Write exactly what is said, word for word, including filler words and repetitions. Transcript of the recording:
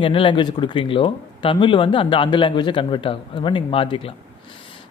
என்ன லாங்குவேஜ் கொடுக்குறீங்களோ தமிழ் வந்து அந்த அந்த லாங்குவேஜை கன்வெர்ட் ஆகும். அது மாதிரி நீங்கள் மாற்றிக்கலாம்.